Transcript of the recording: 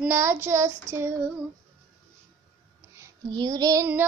Not just two. You didn't know.